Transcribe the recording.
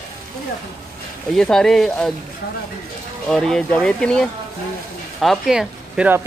और ये सारे और ये जावेद के नहीं है, आपके हैं? फिर आपके।